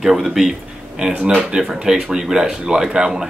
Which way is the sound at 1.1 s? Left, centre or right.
Right.